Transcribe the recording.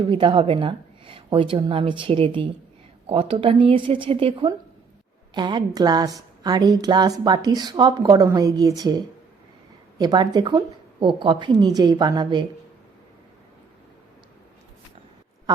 অসুবিধা হবে না, ওই জন্য আমি ছেড়ে দিই। কতটা নিয়ে এসেছে দেখুন, এক গ্লাস। আর এই গ্লাস বাটি সব গরম হয়ে গিয়েছে। এবার দেখুন ও কফি নিজেই বানাবে।